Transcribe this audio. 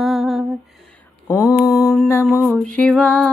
ॐ नमो शिवाय।